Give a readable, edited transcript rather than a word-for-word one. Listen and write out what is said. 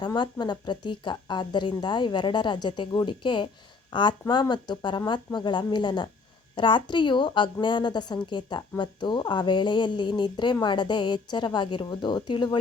ಪರಮಾತ್ಮನ ಪ್ರತೀಕ. ಆದ್ದರಿಂದ ಇವೆರಡರ ಜತೆಗೂಡಿಕೆ ಆತ್ಮ ಮತ್ತು ಪರಮಾತ್ಮಗಳ ಮಿಲನ. ರಾತ್ರಿಯು ಅಜ್ಞಾನದ ಸಂಕೇತ ಮತ್ತು ಆ ವೇಳೆಯಲ್ಲಿ ನಿದ್ರೆ ಮಾಡದೆ ಎಚ್ಚರವಾಗಿರುವುದು.